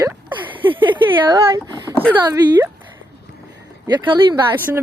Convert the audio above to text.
Yavaş. Şuradan bir yiyeyim. Yakalayayım ben şunu.